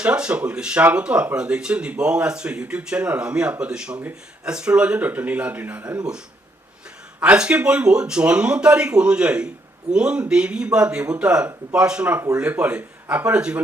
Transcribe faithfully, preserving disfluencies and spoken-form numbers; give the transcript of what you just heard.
নমস্কার, সকলকে স্বাগত। আপনারা দেখছেন দি বং astro YouTube channel আর আমি আপনাদের সঙ্গে অ্যাস্ট্রোলজার ডক্টর নীলাদ্রি নারায়ণ বসু। আজকে বলবো জন্ম তারিখ অনুযায়ী কোন দেবী বা দেবতার উপাসনা করলে পরে আপনারা জীবনে।